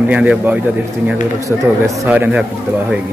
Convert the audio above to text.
دے آباؤ اجداد اس دنیا توں رخصت ہو گئے، ساریاں دے حق چ دعا ہوئے گی۔